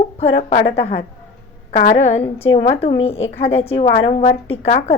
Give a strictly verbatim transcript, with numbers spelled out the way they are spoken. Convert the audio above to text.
फरक पाडत आहात. कारण जेव्हा तुम्ही एखाद्याची वारंवार टीका करता.